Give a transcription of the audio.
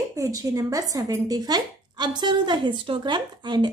Page number 75. Observe the histogram and